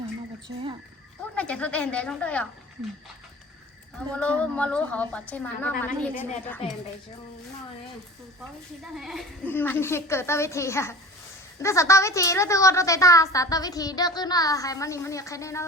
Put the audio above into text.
Ub, nej cov rau tes ntev zoo dawj yom. Muab lub hauv pov tseg mas noj mas thiaj li. Mas kawm tau vib thi. Ntawd xav tau vib thi, leej twg ua rau tes tag xav tau vib thi dawj qwj no hais mas ni qhia nej no.